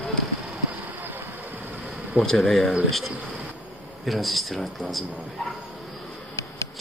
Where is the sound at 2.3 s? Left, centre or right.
Centre.